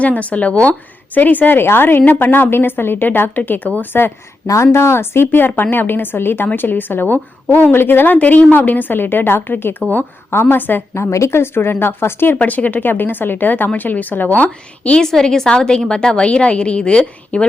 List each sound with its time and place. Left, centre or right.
0.0 s a woman's voice: left
4.4 s speech: left
5.3 s a woman's voice: left
10.9 s speech: left
11.3 s a woman's voice: left
12.4 s a woman's voice: left
15.0 s a woman's voice: centre